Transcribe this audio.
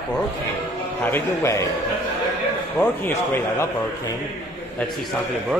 Burger King, have it your way. Burger King is great. I love Burger King. Let's see something at Burger.